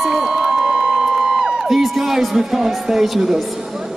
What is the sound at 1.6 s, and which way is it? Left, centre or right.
Speech, centre.